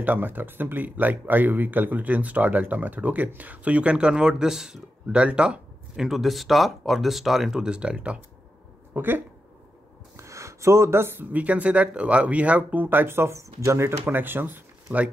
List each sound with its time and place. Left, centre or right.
0.0 s speech: right
8.9 s speech: right
10.1 s a sound: right
11.3 s speech: right